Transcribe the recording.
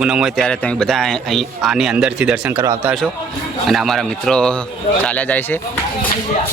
પૂનમ હોય ત્યારે તમે બધા અહીં આની અંદરથી દર્શન કરવા આવતા હશો. અને અમારા મિત્રો ચાલ્યા જાય છે.